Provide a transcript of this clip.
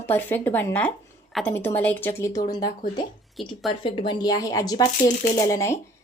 Perfect बनणार. आता मी तुम्हाला एक चकली तोडून दाखवते किती परफेक्ट बनली आहे. अजिबात तेल पेलेलं नाही.